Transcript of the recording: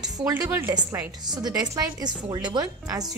Foldable desk light. So the desk light is foldable, as